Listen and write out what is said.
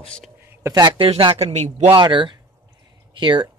The fact there's not going to be water here.